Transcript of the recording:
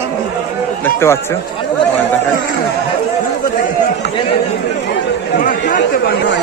দেখতে পাচ্ছ। দেখাই।